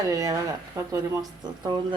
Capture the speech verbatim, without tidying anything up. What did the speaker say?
झालेली आहे बघा कचोरी मस्त तळून.